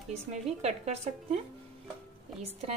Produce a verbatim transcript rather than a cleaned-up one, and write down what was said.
Piece में भी cut कर सकते हैं। इस तरह।